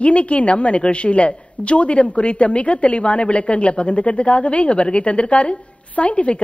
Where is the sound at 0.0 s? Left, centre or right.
Left.